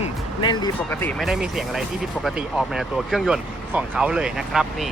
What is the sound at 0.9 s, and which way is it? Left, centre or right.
Speech, centre.